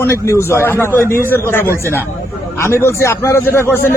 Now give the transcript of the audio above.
অনেক নিউজ হয়, আমি তো ওই নিউজের কথা বলছি না, আমি বলছি আপনারা যেটা করছেন।